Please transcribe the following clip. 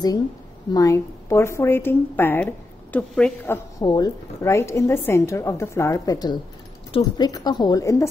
Using my perforating pad to prick a hole right in the center of the flower petal. To prick a hole in the